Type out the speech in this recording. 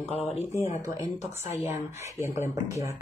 Kalau ini Ratu Entok sayang, yang kalian perkirakan.